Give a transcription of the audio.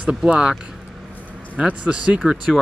The block. That's the secret to